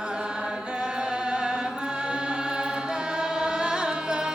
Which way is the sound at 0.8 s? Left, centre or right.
Right.